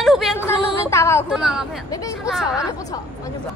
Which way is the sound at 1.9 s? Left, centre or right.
Centre.